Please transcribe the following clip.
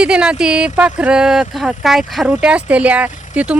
ते ना ती पाखरं काय खारुट्या असतेल्या ती.